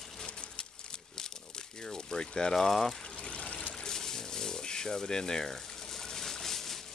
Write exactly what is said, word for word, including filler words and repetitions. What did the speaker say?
There's this one over here. We'll break that off. And we will shove it in there.